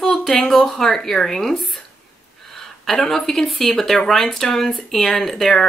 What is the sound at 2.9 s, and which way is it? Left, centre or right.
Speech, centre.